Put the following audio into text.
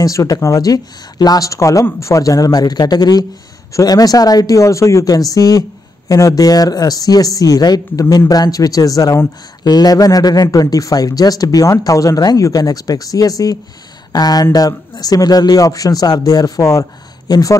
Institute Technology, last column for general merit category. So MSRIT also you can see, you know, their CSC, right, the main branch, which is around 1125, just beyond 1000 rank you can expect CSC. And similarly options are there for